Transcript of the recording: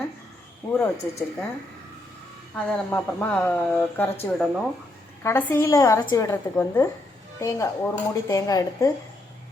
ஊற வச்சு வச்சுருக்கேன். அதை நம்ம அப்புறமா கரைச்சி விடணும். கடைசியில் அரைச்சி விடுறதுக்கு வந்து தேங்காய் ஒரு மூடி தேங்காய் எடுத்து.